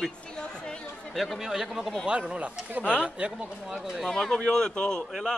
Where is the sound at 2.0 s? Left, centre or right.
Centre.